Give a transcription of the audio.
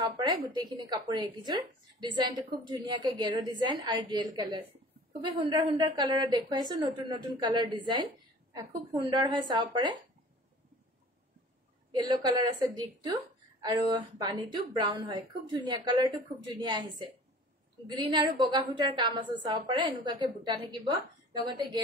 পাৰে গোটেইখিনি কাপোৰ এইকেইযোৰ। ডিজাইনটো খুব ধুনীয়াকে গেৰ ডিজাইন আৰু ডুৱেল কালাৰ, খুবেই সুন্দৰ সুন্দৰ কালাৰত দেখুৱাইছো, নতুন নতুন কালাৰ ডিজাইন, খুব সুন্দৰ হয়, চাব পাৰে। য়েল্ল' কালাৰ আছে দিশটো আৰু বাণীটো ব্ৰাউন হয়, খুব ধুনীয়া কালাৰটো, খুব ধুনীয়া আহিছে। গ্ৰীণ আৰু বগা সূতাৰ কাম আছে, চাব পাৰে, এনেকুৱাকে বুটা থাকিব লগতে।